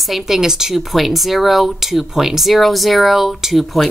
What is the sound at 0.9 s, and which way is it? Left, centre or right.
Speech, centre.